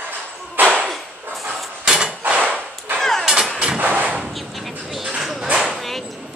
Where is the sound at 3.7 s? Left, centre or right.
Right.